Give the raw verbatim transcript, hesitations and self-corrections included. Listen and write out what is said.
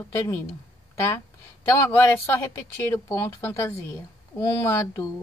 Eu termino, tá? Então, agora é só repetir o ponto fantasia. Uma, duas.